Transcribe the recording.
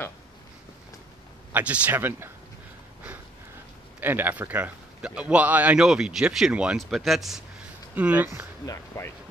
I just haven't. And Africa. Yeah. Well, I know of Egyptian ones, but that's... That's not quite.